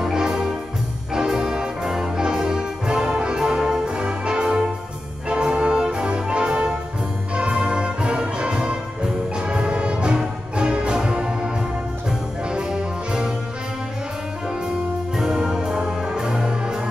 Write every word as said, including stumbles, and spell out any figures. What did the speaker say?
(no speech)